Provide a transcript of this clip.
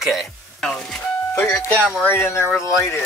Okay. Put your camera right in there where the light is.